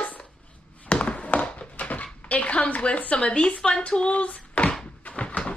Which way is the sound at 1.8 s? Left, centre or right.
Left.